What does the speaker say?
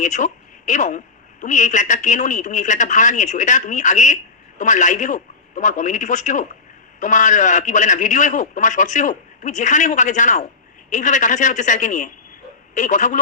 নিয়েছো এবং তুমি এই ফ্ল্যাটটা কেনোনি, তুমি এই ফ্ল্যাটটা ভাড়া নিয়েছো। এটা তুমি আগে তোমার লাইভে হোক, তোমার কমিউনিটি পোস্টে হোক, তোমার কি বলে না ভিডিওয়ে হোক, তোমার শর্টসে হোক, তুমি যেখানে হোক আগে জানাও। এইভাবে কাটাছেড়া হচ্ছে স্যারকে নিয়ে। এই কথাগুলো।